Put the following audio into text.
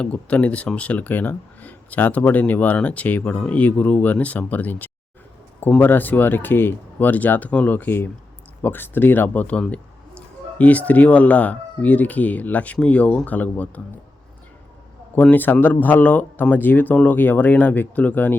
గుప్త నిధి సమస్యలకైనా చేతబడి నివారణ చేయబడను. ఈ గురువు గారిని సంప్రదించి. కుంభరాశి వారికి వారి జాతకంలోకి ఒక స్త్రీ రాబోతోంది. ఈ స్త్రీ వల్ల వీరికి లక్ష్మీ యోగం కలగబోతుంది. కొన్ని సందర్భాల్లో తమ జీవితంలోకి ఎవరైనా వ్యక్తులు కానీ.